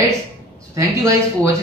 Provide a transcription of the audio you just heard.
So thank you guys for watching.